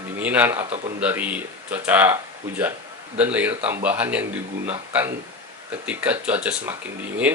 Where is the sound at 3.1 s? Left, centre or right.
Centre.